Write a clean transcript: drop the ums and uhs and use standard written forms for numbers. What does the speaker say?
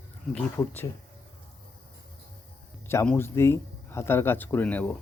ঘি ফুটছে। চামচ দিয়েই হাতার কাজ করে নেব।